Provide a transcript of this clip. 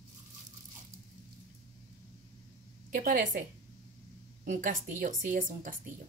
¿Qué parece? Un castillo, sí es un castillo.